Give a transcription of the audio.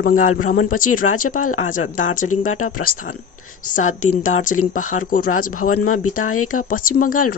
बंगाल भ्रमणपछि राज्यपाल आज दार्जीलिङबाट प्रस्थान। 7 दिन दार्जीलिङ पहाड़को राजभवनमा बिताएका पश्चिम बंगाल।